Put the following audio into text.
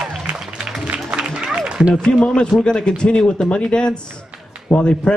In a few moments, we're going to continue with the money dance while they prep.